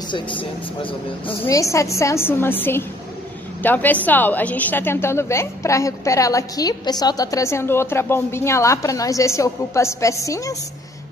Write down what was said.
1.700 mais ou menos. Uns 1.700 numa assim. Então, pessoal, a gente tá tentando ver para recuperar ela aqui. O pessoal tá trazendo outra bombinha lá para nós ver se ocupa as pecinhas.